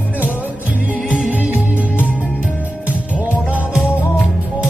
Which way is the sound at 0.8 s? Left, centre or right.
Right.